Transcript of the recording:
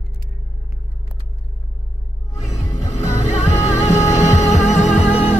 (no speech)